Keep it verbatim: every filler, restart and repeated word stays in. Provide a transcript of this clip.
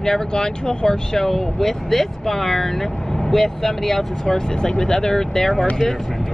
Never gone to a horse show with this barn with somebody else's horses, like with other their horses.